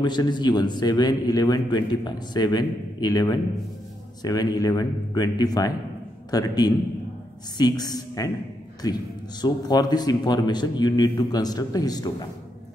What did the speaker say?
Information is given 7, 11, 25, 7, 11, 7, 11, 25, 13, 6 and 3. So for this information you need to construct the histogram.